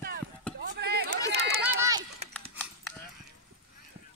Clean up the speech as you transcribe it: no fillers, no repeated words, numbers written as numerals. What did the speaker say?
Dobre! Dobre, dávaj!